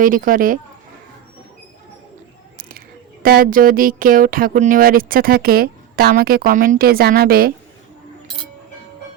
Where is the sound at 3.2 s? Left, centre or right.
Right.